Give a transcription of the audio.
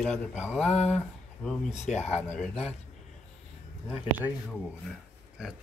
Virada pra lá. Vamos encerrar, na verdade. Já que já enjoou, né?